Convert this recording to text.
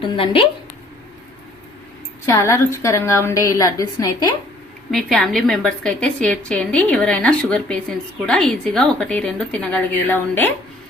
ఉంటుందండి. చాలా రుచికరంగా ఉండే ఈ లడ్డూస్ని అయితే మీ ఫ్యామిలీ మెంబర్స్కి అయితే షేర్ చేయండి. ఎవరైనా షుగర్ పేషెంట్స్ కూడా ఈజీగా 1-2 తినగలిగేలా ఉండే.